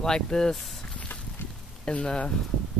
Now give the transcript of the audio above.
Like this in the